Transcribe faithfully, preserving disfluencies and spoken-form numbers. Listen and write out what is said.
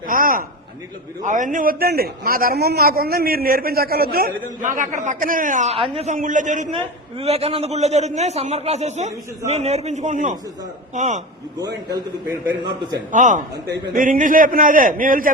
ఆ, అన్నిట్లో మీరు అవన్నీ వద్దండి. మా ధర్మం మాకుంది, మీరు నేర్పించక్కర్లేదు. మాకు అక్కడ పక్కనే ఆంజనేయ స్వామి గుళ్ళో జరుగుతున్నాయి, వివేకానంద గుళ్ళో జరుగుతున్నాయి సమ్మర్ క్లాసెస్, మేము నేర్పించుకుంటున్నాం. ఆ, You go and tell to the parent not to send. ఆ. అంతే, అయిపోయింది. మీరు ఇంగ్లీష్ లో చెప్పినా అదే మేము వెళ్ళి.